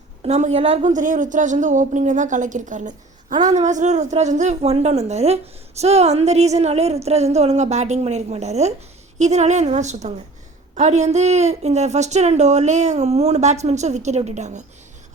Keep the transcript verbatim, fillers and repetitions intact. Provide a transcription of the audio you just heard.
நமக்கு எல்லாருக்கும் தெரியும் ருத்ராஜ் வந்து ஓப்பனிங்கில் தான் கலக்கியிருக்காருன்னு. ஆனால் அந்த மேட்ச்சில் ருத்ராஜ் வந்து ஒன் டவுன் வந்தார். ஸோ அந்த ரீசனாலே ருத்ராஜ் வந்து ஒழுங்காக பேட்டிங் பண்ணியிருக்க மாட்டார். இதனாலே அந்த மேட்ச் சுத்தாங்க. அப்படி வந்து இந்த ஃபஸ்ட்டு ரெண்டு ஓவர்லேயே அங்கே மூணு பேட்ஸ்மேன்ஸும் விக்கெட் விட்டுட்டாங்க.